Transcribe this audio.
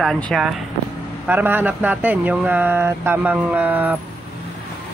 Saan siya para mahanap natin yung tamang.